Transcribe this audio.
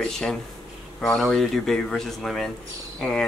We're on our way to do Baby versus Lemon, and